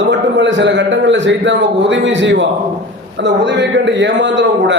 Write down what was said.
அது மட்டுமல்ல, சில கட்டங்களில் ஷைத்தான் நமக்கு உதவி செய்வான். அந்த உதவியை கண்டு ஏமாந்துரும் கூட.